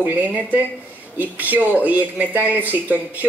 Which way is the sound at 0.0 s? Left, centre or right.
Right.